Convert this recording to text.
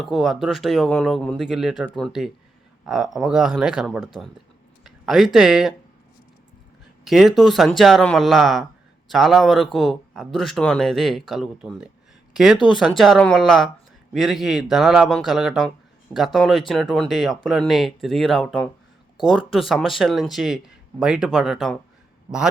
అదృష్ట యోగంలో ముందుకెళ్ళేటటువంటి అవగాహనే కనబడుతోంది. అయితే కేతు సంచారం వల్ల చాలా వరకు అదృష్టం అనేది కలుగుతుంది. కేతు సంచారం వల్ల వీరికి ధనలాభం కలగటం, గతంలో ఇచ్చినటువంటి అప్పులన్నీ తిరిగి రావటం, కోర్టు సమస్యల నుంచి బయటపడటం, భార్య.